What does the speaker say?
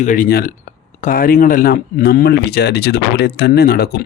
കഴിഞ്ഞാൽ കാര്യങ്ങളെല്ലാം നമ്മൾ വിചാരിച്ചതുപോലെ തന്നെ നടക്കും.